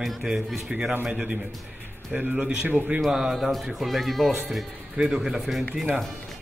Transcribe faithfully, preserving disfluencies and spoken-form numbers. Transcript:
Vi spiegherà meglio di me. Eh, lo dicevo prima ad altri colleghi vostri, credo che la Fiorentina